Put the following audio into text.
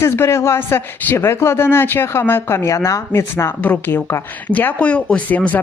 Збереглася ще викладена чехами кам'яна міцна бруківка. Дякую усім за